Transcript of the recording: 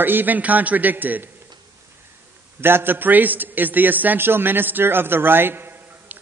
Even contradicted. That the priest is the essential minister of the rite.